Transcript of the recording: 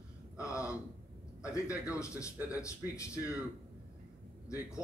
I think that speaks to the